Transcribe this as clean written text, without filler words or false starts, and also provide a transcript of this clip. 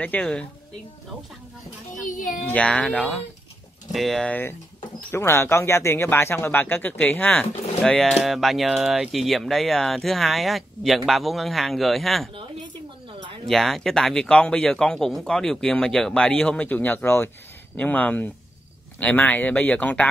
Đó chứ. Tiền đổ xăng không là. Dạ đó. Thì chút là con giao tiền cho bà xong rồi bà cất cực kỳ ha. Rồi bà nhờ chị Diệm đây thứ hai á dẫn bà vô ngân hàng gửi ha. Dạ, chứ tại vì con bây giờ con cũng có điều kiện mà giờ bà đi hôm nay chủ nhật rồi. Nhưng mà ngày mai bây giờ con trao.